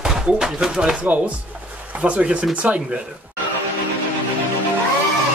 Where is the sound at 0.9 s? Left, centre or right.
Right.